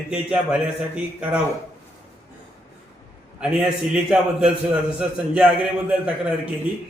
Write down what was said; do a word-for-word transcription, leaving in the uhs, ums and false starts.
जनतेच्या भल्यासाठी करावं. आणि या सिलिकाबद्दल सुद्धा, जसं संजय आगरेबद्दल तक्रार केली.